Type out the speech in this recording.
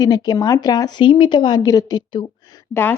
ದಿನಕ್ಕೆ ಮಾತ್ರ ಸೀಮಿತವಾಗಿರುತ್ತಿತ್ತು.